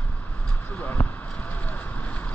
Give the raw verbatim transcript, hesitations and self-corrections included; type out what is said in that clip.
Sådär.